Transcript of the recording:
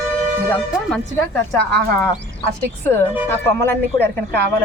ఇదంతా మంచిగా ఆ స్టిక్స్, ఆ కొమ్మలన్నీ కూడా ఎవరికైనా కావాలి.